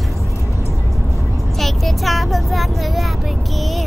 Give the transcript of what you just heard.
Take the time of the again.